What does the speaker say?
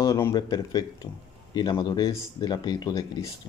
Del hombre perfecto y la madurez de la plenitud de Cristo.